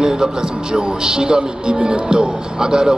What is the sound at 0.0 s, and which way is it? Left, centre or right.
Speech, centre.